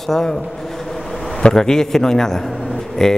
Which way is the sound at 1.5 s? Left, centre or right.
Centre.